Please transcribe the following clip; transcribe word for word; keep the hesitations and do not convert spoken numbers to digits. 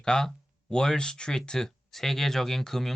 월스트리트, 세계적인 금융.